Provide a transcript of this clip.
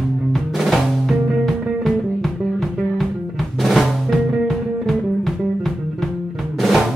(no speech)